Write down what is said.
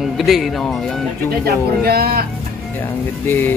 Gede no, yang jumbo. Yang gede.